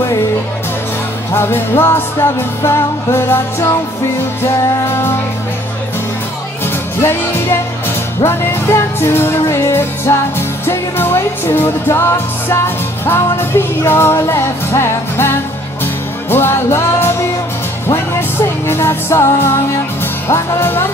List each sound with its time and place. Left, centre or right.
1.3 s music: left
7.0 s music: left